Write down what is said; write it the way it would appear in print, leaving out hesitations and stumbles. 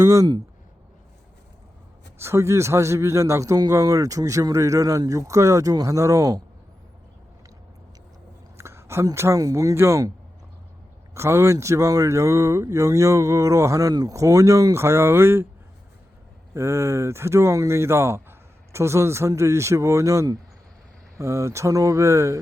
은 서기 42년 낙동강을 중심으로 일어난 육가야 중 하나로 함창, 문경, 가은 지방을 영역으로 하는 고령가야의 태조왕릉이다. 조선 선조 25년 1500.